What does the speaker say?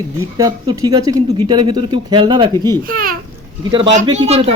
Guitar তো ঠিক আছে, কিন্তু গিটারের ভেতরে কেউ খেলনা রাখে কি? হ্যাঁ। গিটার বাজবে কি করে?